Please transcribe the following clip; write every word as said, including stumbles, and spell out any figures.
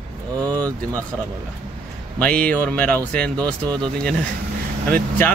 ओ दिमाग ख़राब हो गया। मैं और मेरा हुसैन दोस्त दो तीन जने हमें चार।